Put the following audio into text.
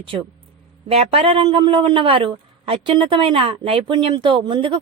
వ్యాపార రంగంలో ఉన్నవారు అత్యున్నతమైన నైపుణ్యంతో ముందుకు.